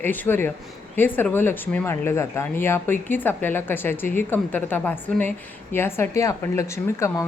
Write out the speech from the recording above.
ऐश्वर हे सर्व लक्ष्मी मानलं जातं आणि यापैकीच आपल्याला कशाचीही कमतरता भासू नये यासाठी आपण लक्ष्मी कमावण्याची.